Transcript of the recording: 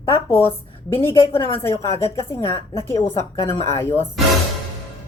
Tapos, binigay ko naman sa'yo kaagad kasi nga, nakiusap ka ng maayos.